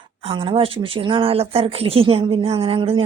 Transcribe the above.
അങ്ങനെ washing machine കാണാനുള്ള തിരക്കിലേക്ക് ഞാൻ പിന്നെ അങ്ങനെ അങ്ങോട്ട്.